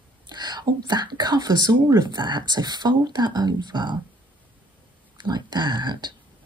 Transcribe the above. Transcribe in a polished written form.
Oh, that covers all of that. So fold that over like that.